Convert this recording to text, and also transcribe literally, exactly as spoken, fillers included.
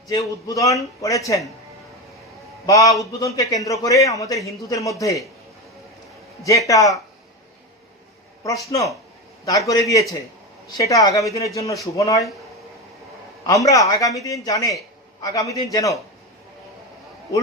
যে উদ্বোধন করেছেন বা উদ্বোধনকে কেন্দ্র করে আমাদের হিন্দুদের মধ্যে যে একটা প্রশ্ন দাঁড় করে দিয়েছে, সেটা আগামী দিনের জন্য শুভ নয়। আমরা আগামী দিন জানে আগামী দিন যেন।